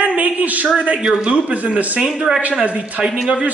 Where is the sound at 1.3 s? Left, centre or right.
Right.